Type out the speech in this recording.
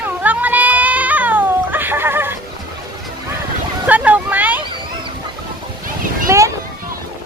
ลงมาแล้ว สนุกไหม บิน